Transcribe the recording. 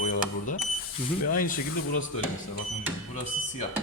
Boya var burada. Ve aynı şekilde burası da öyle mesela. Bakın hocam, burası siyah.